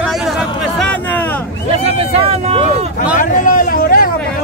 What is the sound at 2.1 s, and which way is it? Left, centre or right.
Vehicle, right.